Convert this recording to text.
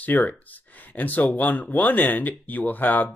Series. And so on one end, you will have